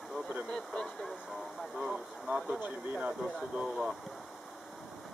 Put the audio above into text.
Dobre, Michal. No, natočím vína do sudov a.